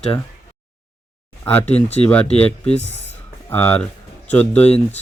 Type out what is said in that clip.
8 ইঞ্চি বাটি এক পিস আর 14 ইঞ্চি।